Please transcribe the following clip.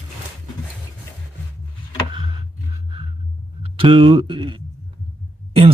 To